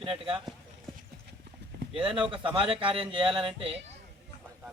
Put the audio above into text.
చెప్పినట్టుగా ఏదైనా ఒక సమాజ కార్యం చేయాలనంటే.